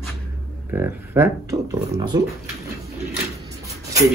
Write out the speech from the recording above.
Perfetto, torna su.